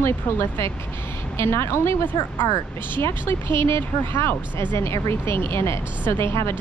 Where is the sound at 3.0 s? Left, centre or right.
Left.